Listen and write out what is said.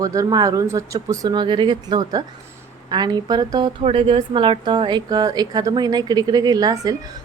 अगोदर मारून स्वच्छ पुसून वगैरे घेतलं होतं. आणि परत थोडे दिवस मला वाटतं एखादा महिना इकडे इकडे गेला असेल.